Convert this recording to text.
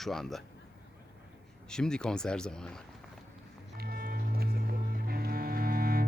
Şu anda. Şimdi konser zamanı.